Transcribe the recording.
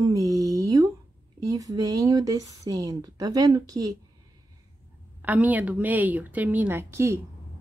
Meio e venho descendo. Tá vendo que a minha do meio termina aqui?